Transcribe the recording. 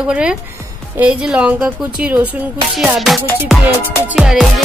করে এই যে লঙ্কা কুচি, রসুন কুচি, আদা কুচি, পেঁয়াজ কুচি, আর এই যে।